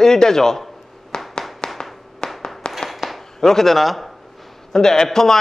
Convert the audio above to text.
1 되죠. 이렇게 되나요? 근데 F-